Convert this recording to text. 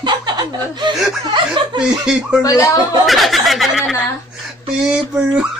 Paper Wala ako. Ganun na. Paper.